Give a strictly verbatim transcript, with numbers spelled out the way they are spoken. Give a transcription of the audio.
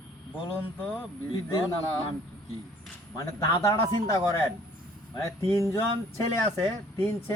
বলুন তো বৃদ্ধের নাম কি? মানে দাদাটা চিন্তা করেন, মানে তিনজন ছেলে আছে, তিন ছেলে।